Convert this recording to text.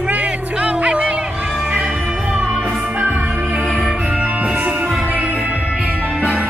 Me too.